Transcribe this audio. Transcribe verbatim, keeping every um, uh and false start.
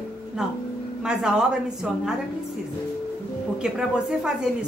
Não. Mas a obra missionária precisa. Porque para você fazer missão,